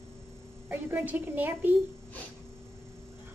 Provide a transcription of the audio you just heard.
Are you going to take a nappy?